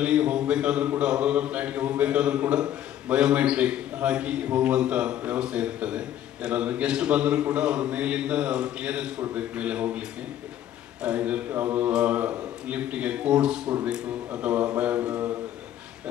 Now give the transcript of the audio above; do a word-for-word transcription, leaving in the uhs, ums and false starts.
ಹೋಗಬೇಕಾದ್ರೂ ಕೂಡ, ಅವರವರ ಫ್ಲ್ಯಾಟ್ಗೆ ಹೋಗಬೇಕಾದ್ರೂ ಕೂಡ ಬಯೋಮೆಟ್ರಿಕ್ ಹಾಕಿ ಹೋಗುವಂಥ ವ್ಯವಸ್ಥೆ ಇರ್ತದೆ. ಯಾರಾದರೂ ಗೆಸ್ಟ್ ಬಂದರೂ ಕೂಡ ಅವ್ರ ಮೇಲಿಂದ ಅವ್ರು ಕ್ಲಿಯರೆನ್ಸ್ ಕೊಡಬೇಕು ಮೇಲೆ ಹೋಗಲಿಕ್ಕೆ. ಇದಕ್ಕೆ ಅವರು ಲಿಫ್ಟಿಗೆ ಕೋಡ್ಸ್ ಕೊಡಬೇಕು ಅಥವಾ ಬಯೋ.